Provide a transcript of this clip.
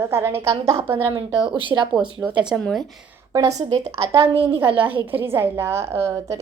कारण एक आम्ही 10-15 मिनटं उशिरा पोहोचलो त्याच्यामुळे. पण असू देत, आता आम्ही निघालो आहे घरी जायला. तर.